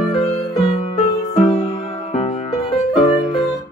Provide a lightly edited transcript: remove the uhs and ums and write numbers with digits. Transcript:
Happy soul with a corn cob.